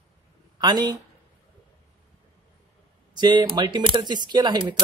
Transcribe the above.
आणि जे मल्टीमीटरची स्केल आहे मित्रांनो.